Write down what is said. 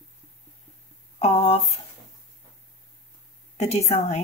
of the design.